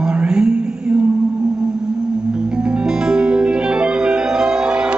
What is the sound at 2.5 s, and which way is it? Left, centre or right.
Music, centre.